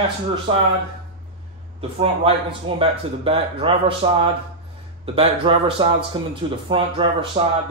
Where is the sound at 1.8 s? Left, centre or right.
Centre.